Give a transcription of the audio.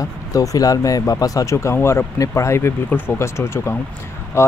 तो फ़िलहाल मैं वापस आ चुका हूँ और अपने पढ़ाई पे बिल्कुल फोकस्ड हो चुका हूँ। और।